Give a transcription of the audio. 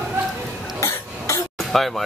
Hi, Mike.